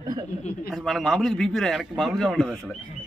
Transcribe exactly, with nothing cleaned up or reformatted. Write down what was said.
అసలు మనకు మామూలుగా బీపీ వెనక్కి మామూలుగా ఉండదు అసలు.